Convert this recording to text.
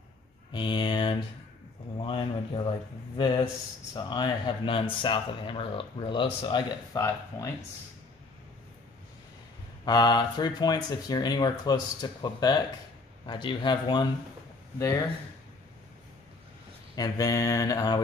And the line would go like this. So I have none south of Amarillo, so I get 5 points. 3 points if you're anywhere close to Quebec. I do have one there. And then we